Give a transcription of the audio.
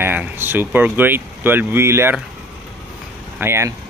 Ayan, super great 12-wheeler. Ayan.